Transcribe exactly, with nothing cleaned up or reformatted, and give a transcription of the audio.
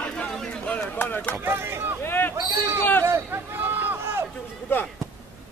Куда?